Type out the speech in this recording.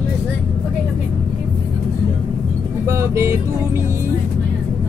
Okay. Birthday to me.